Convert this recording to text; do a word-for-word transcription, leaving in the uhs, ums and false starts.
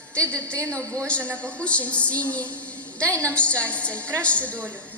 Ти, дитино Божа, на пахучім сіні, дай нам щастя й кращу долю.